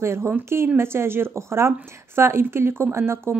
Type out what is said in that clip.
غيرهم. كاين متاجر أخرى، فيمكن لكم انكم.